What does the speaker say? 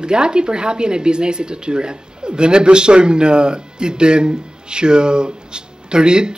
Gati për hapjen e biznesit të tyre. Dhe ne besojmë në idenë që të rinjtë.